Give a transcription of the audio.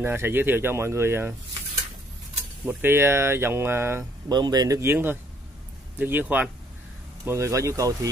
Sẽ giới thiệu cho mọi người một cái dòng bơm về nước giếng thôi, nước giếng khoan. Mọi người có nhu cầu thì.